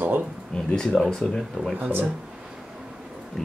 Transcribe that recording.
All? Do you see the ulcer there? The white color? Ulcer?